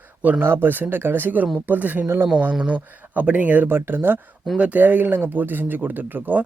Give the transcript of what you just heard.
ஒரு 40 சென்ட், கடைசிக்கு ஒரு 30 சென்ட் நம்ம வாங்கணும் அப்படின்னு நீங்கள் எதிர்பார்த்துருந்தா உங்கள் தேவைகளை நாங்கள் பூர்த்தி செஞ்சு கொடுத்துட்ருக்கோம்.